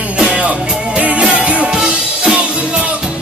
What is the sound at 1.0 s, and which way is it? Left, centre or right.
Music, right.